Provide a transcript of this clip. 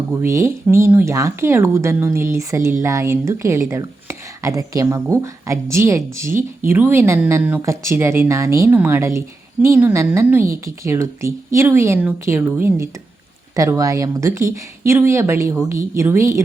ಮಗುವೇ, ನೀನು ಯಾಕೆ ಅಳುವುದನ್ನು ನಿಲ್ಲಿಸಲಿಲ್ಲ ಎಂದು ಕೇಳಿದಳು. ಅದಕ್ಕೆ ಮಗು, ಅಜ್ಜಿ ಅಜ್ಜಿ, ಇರುವೆ ನನ್ನನ್ನು ಕಚ್ಚಿದರೆ ನಾನೇನು ಮಾಡಲಿ? ನೀನು ನನ್ನನ್ನು ಏಕೆ ಕೇಳುತ್ತಿ? ಇರುವೆಯನ್ನು ಕೇಳು ಎಂದಿತು. ತರುವಾಯ ಮುದುಕಿ ಇರುವೆಯ ಬಳಿ ಹೋಗಿ, ಇರುವೆ.